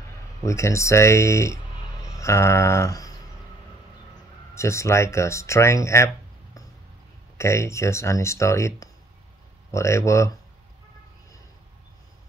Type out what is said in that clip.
We can say just like a strength app. Okay, just uninstall it, whatever.